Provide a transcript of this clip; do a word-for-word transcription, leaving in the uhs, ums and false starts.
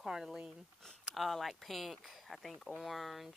Carnelian, uh, like pink, I think orange.